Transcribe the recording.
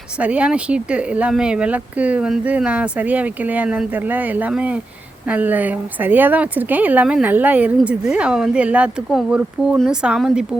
சரியான ஹீட்டு எல்லாமே. விளக்கு வந்து நான் சரியாக வைக்கலையா என்னன்னு தெரில. எல்லாமே நல்ல சரியாக தான் வச்சுருக்கேன். எல்லாமே நல்லா எரிஞ்சுது. அவள் வந்து எல்லாத்துக்கும் ஒவ்வொரு பூன்னு சாமந்தி பூ.